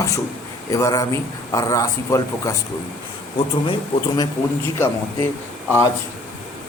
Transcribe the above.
আসুন এবার আমি আর রাশিফল প্রকাশ করি। প্রথমে পঞ্জিকা মতে আজ।